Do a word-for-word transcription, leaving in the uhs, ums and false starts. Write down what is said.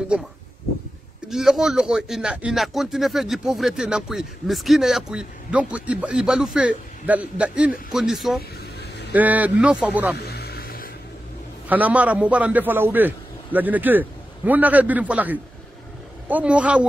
Goma. Logo logo ina ina continuer fait di pauvreté nan kui miskina ya kui. Donc i balu fait dans, dans une condition euh, non favorable. Hanamara mo bara ndefala ube la Guinée ke mo naxe birin falaxi o mo xa.